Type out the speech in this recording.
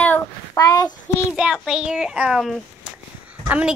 So while he's out there, I'm gonna